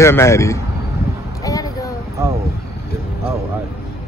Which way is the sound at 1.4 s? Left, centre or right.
Centre.